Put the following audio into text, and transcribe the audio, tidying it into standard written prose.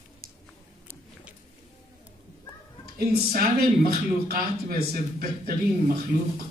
इन सारे मखलूक़ात में से बेहतरीन मखलूक।